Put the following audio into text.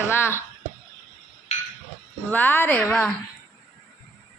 વાહ વાહ રે વાહ.